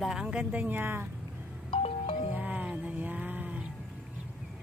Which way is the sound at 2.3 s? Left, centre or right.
Right.